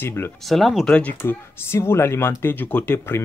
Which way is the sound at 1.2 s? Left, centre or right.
Left.